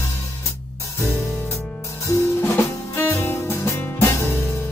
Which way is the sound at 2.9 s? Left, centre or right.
Left.